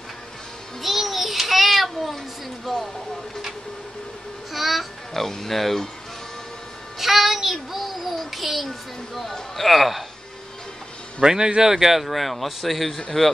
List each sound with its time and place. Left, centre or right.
0.8 s a sound: centre
4.5 s music: centre
5.1 s speech: centre
7.0 s music: centre
7.5 s a child's voice: centre
11.1 s speech: right
12.1 s speech: centre